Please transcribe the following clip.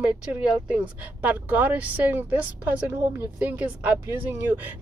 Material things. But God is saying this person whom you think is abusing you,